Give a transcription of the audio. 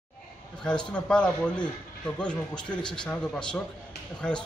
Ευχαριστούμε πάρα πολύ τον κόσμο που στήριξε ξανά το ΠΑΣΟΚ. Ευχαριστούμε.